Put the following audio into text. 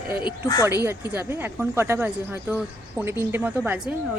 একটু পরেই আর কি যাবে। এখন কটা বাজে, হয়তো 2:45 মতো বাজে।